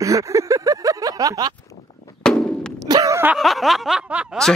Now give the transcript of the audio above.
So